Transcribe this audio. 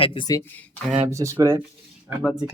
খাইতেছি। বিশেষ করে আমরা।